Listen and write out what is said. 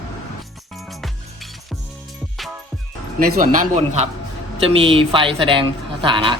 ในส่วนด้านบนครับ จะมีไฟแสดงสถานะ